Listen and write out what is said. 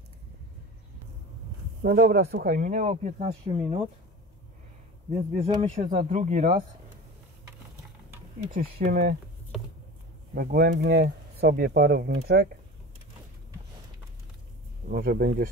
No dobra, słuchaj, minęło 15 minut, więc bierzemy się za drugi raz i czyścimy dogłębnie sobie parowniczek. Może będziesz